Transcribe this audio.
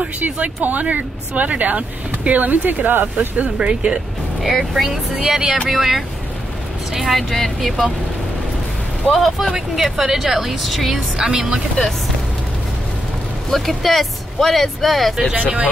She's like pulling her sweater down. Here, let me take it off so she doesn't break it. Eric brings his Yeti everywhere. Stay hydrated, people. Well, hopefully we can get footage at least trees. I mean, look at this. Look at this. What is this? It's